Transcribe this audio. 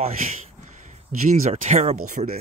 Gosh, jeans are terrible for this.